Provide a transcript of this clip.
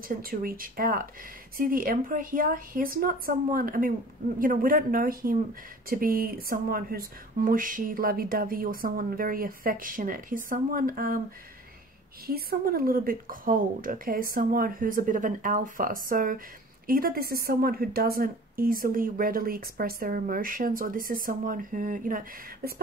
To reach out. See the Emperor here, he's not someone, I mean, you know, we don't know him to be someone who's mushy, lovey-dovey, or someone very affectionate. He's someone a little bit cold, okay? Someone who's a bit of an alpha. So either this is someone who doesn't easily, readily express their emotions, or this is someone who, you know,